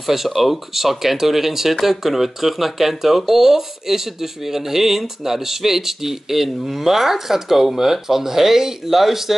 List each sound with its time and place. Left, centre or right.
0.0 s speech: centre